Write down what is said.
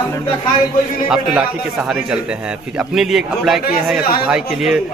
आप तो लाठी के सहारे चलते हैं, फिर अपने लिए अप्लाई किए हैं या फिर भाई के लिए?